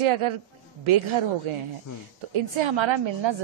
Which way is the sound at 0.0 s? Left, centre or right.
Right.